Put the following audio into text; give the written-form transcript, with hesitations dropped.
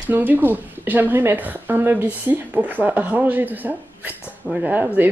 Donc du coup, j'aimerais mettre un meuble ici pour pouvoir ranger tout ça. Voilà, vous avez